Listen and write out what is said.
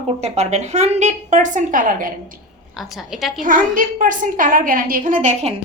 করতে পারবেন, 100% colour guarantee. আচ্ছা, এটা কিন্তু 100% কালার গ্যারান্টি। এখানে দেখেন।